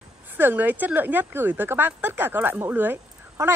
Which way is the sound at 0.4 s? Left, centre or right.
Right.